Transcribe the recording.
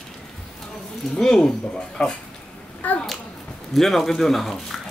Good বাবা, খাও। দিও না ওকে, দিও না। হ্যাঁ।